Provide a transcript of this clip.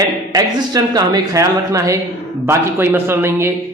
Existence का हमें ख्याल रखना है, बाकी कोई मसला नहीं है।